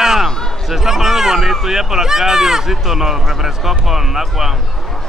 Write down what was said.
Se está poniendo bonito, ya por acá Diosito nos refrescó con agua.